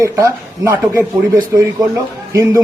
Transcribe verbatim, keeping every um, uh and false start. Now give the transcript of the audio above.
একটা নাটকের পরিবেশ তৈরি করলো হিন্দু।